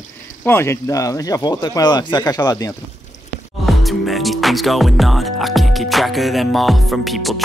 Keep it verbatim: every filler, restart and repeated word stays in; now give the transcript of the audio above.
Bom, gente, a gente já volta com ela, essa caixa lá dentro. Too many things going on, I can't keep track of them all. From people.